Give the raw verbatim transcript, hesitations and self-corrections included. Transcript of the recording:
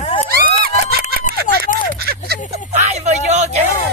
Ay, voy yo, qué.